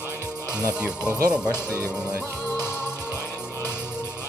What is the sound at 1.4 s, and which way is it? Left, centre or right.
Speech, left.